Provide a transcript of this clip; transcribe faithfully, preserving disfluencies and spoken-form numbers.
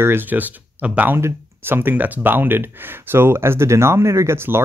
Is just a bounded, something that's bounded. So as the denominator gets larger,